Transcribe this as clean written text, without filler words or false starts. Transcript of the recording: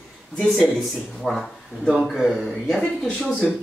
Dieu s'est laissé, voilà. Donc, il y avait quelque chose.